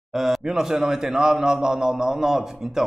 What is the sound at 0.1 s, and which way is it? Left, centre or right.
Speech, centre.